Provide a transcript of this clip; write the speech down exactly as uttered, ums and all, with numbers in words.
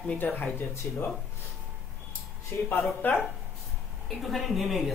Metre হাইটের ছিল, সেই পারদটা একটুখানি নেমে গেছে।